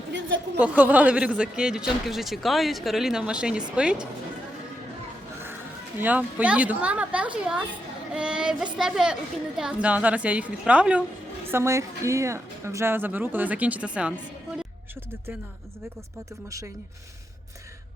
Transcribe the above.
Поховали в рюкзаки, дівчонки вже чекають, Кароліна в машині спить. Я поїду. Мама, перший раз без тебе у кінотеатр. Да, зараз я їх відправлю самих і вже заберу, коли закінчиться сеанс. Що ти, дитина звикла спати в машині?